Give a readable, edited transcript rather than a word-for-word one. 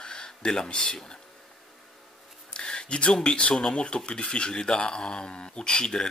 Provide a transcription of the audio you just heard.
della missione. Gli zombie sono molto più difficili da uccidere.